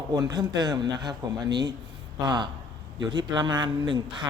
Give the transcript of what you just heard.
โอนเพิ่มเติมนะครับผมอันนี้ก็อยู่ที่ประมาณ